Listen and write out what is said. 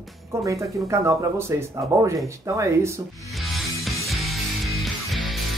Comenta aqui no canal pra vocês, tá bom, gente? Então é isso.